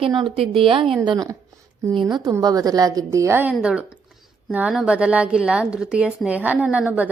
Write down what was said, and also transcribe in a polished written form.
ನೋಡುತ್ತಿದ್ದೀಯಾ ಎಂದನು. ನೀನು ತುಂಬ ಬದಲಾಗಿದ್ದೀಯಾ ಎಂದಳು. ನಾನು ಬದಲಾಗಿಲ್ಲ, ಧೃತಿಯ ಸ್ನೇಹ ನನ್ನನ್ನು.